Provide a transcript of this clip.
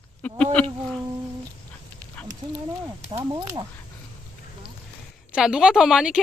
아이고, 엄청나네. 다 먹었나? 자, 누가 더 많이 캐?